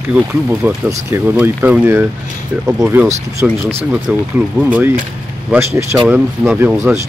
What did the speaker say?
Klubu Obywatelskiego, no i pełnię obowiązki przewodniczącego tego klubu, no i właśnie chciałem nawiązać.